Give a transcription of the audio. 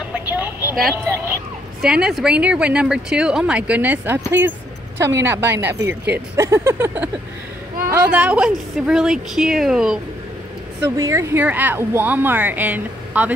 That's Santa's reindeer with number 2. Oh my goodness. Please tell me you're not buying that for your kids. Oh, that one's really cute. So we are here at Walmart, and obviously